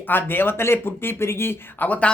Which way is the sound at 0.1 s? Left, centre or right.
Left.